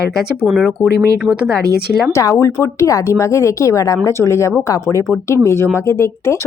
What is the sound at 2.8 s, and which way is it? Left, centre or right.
A woman's voice, left.